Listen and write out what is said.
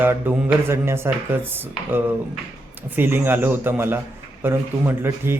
डोंगर चढण्यासारखंच फिलिंग आलं होतं मला, परंतु म्हटलं ठीक.